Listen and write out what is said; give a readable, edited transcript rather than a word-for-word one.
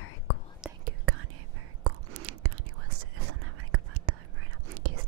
Very cool. Thank you, Kanye. Very cool. Kanye West isn't having a fun time right now. He's